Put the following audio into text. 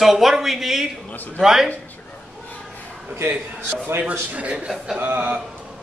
So what do we need, Brian? Okay, so flavor strength.